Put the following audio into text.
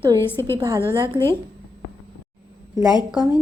তো রেসিপি ভালো লাগলে লাইক, কমেন্ট।